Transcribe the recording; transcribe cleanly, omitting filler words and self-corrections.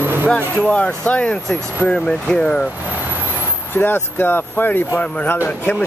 Back to our science experiment here. Should ask fire department how their chemistry.